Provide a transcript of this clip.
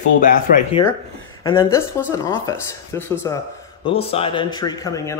Full bath right here. And then this was an office. This was a little side entry coming in.